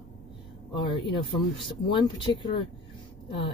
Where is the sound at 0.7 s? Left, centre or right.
Centre.